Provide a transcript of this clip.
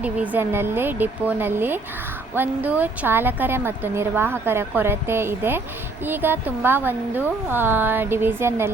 ಡಿವಿಷನ್ನಲ್ಲಿ ಡಿಪೋನಲ್ಲಿ ಒಂದು ಚಾಲಕರ ಮತ್ತು ನಿರ್ವಾಹಕರ ಕೊರತೆ ಇದೆ. ಈಗ ತುಂಬ ಒಂದು ಡಿವಿಷನ್ನಲ್ಲಿ.